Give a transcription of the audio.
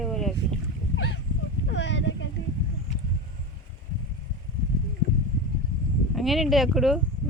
അങ്ങനെയുണ്ട് ചക്കുടു.